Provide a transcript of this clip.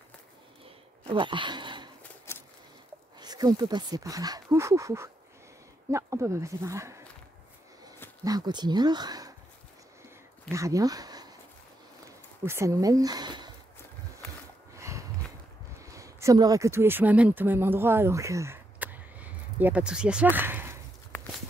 Voilà. Est-ce qu'on peut passer par là? Ouh, ouh, ouh. Non, on peut pas passer par là. Ben, on continue alors. On verra bien où ça nous mène. Il semblerait que tous les chemins mènent au même endroit, donc il n'y a pas de souci à se faire.